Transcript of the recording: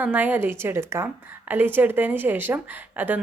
നന്നായി അലിയിച്ചെടുക്കാം. അലിയിച്ചെടുത്തതിന് ശേഷം അതൊന്ന്